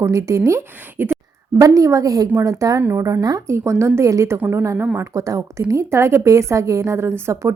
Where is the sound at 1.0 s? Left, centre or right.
Right.